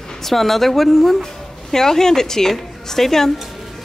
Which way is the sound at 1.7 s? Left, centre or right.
Centre.